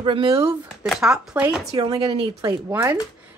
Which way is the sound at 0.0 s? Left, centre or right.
Centre.